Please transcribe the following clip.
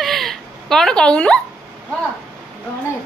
କ'ଣ କହୁନୁ?